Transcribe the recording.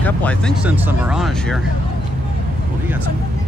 Couple, I think, since the Mirage here. Oh, he got some.